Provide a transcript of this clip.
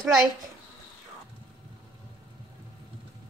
Like.